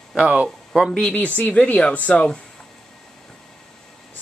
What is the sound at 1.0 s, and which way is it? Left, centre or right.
Speech, left.